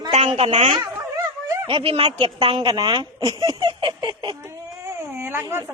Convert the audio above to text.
ตังค์ก่อนนะ แม่พี่มาเก็บตังค์ก่อนนะ รักนวด